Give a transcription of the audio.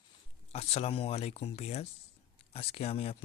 আসসালামু আলাইকুম ভিউয়ার্স, আজকে আমি।